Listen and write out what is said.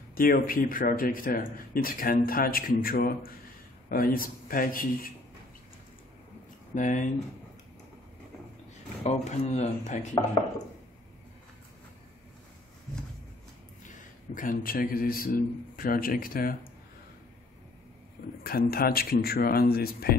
DLP projector. It can touch control its package. Then open the package. You can check this projector. Can touch control on this pen.